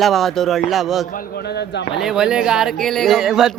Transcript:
भावा तो रडला बघ. भले भले गार केले. ए, बस.